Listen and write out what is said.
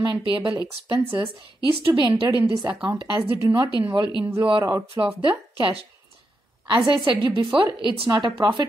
And payable expenses is to be entered in this account as they do not involve inflow or outflow of the cash. As I said you before, it's not a profit.